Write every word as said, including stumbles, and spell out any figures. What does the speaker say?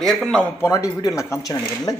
ஏற்கனவே நான் போனாட்டி வீடியோ நான் காமிச்சேன் நினைக்கிறேன்ல.